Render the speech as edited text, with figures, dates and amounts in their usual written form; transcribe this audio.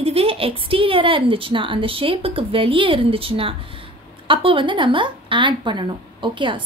இதுவே எக்ஸ்டீரியராக இருந்துச்சுன்னா, அந்த ஷேப்புக்கு வெளியே இருந்துச்சுன்னா அப்போ வந்து நம்ம ஆட் பண்ணணும். ஓகே.